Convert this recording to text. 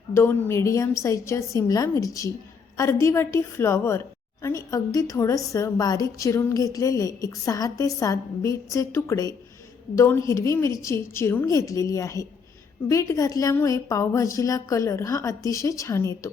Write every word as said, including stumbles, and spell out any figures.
दोन मीडियम साईजच्या सिमला मिरची, अर्धी वाटी फ्लॉवर आणि अगदी थोडंसं बारीक चिरून घेतलेले एक सहा ते सात बीटचे तुकडे, दोन हिरवी मिरची चिरून घेतलेली आहे. बीट घातल्यामुळे पावभाजीला कलर हा अतिशय छान येतो.